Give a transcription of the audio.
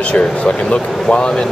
Sure. So I can look while I'm in.